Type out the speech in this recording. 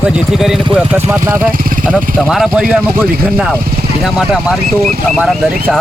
જેથી કરીને કોઈ અકસ્માત ના થાય અને તમારા પરિવારમાં કોઈ વિઘ્ન ના આવે. એના માટે અમારી તો અમારા દરેક.